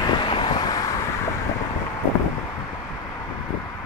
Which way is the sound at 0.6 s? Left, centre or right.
Left.